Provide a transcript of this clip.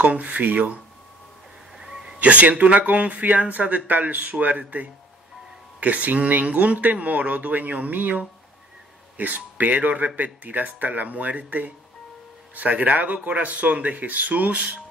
Confío. Yo siento una confianza de tal suerte que sin ningún temor, oh dueño mío, espero repetir hasta la muerte: Sagrado Corazón de Jesús,